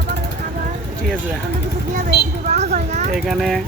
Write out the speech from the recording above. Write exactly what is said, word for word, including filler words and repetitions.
ঠিক আছে, এখানে।